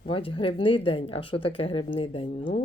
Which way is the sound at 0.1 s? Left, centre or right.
Centre.